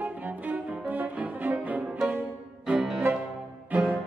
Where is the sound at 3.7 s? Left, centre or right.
Right.